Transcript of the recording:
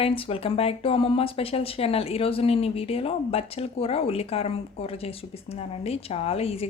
Friends, welcome back to Ammamma special channel. ఈరోజు నేను ఈ వీడియోలో బచ్చల కూర ఉల్లికారం కూర చేసి చూపిస్తున్నానండి. చాలా ఈజీగా.